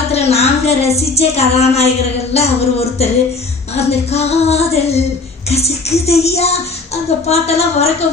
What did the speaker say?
நாங்கள் ரசித்த கதாநாயகர்கள்ல அவர் ஒருத்தர். அந்த காதல் கசக்குதையா அந்த பாட்டெல்லாம் மறக்க.